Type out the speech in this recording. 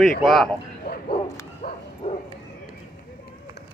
Qui, qua.